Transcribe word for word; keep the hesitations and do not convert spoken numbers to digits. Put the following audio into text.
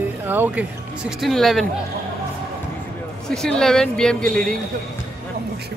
Okay, sixteen eleven. Sixteen eleven B M K leading.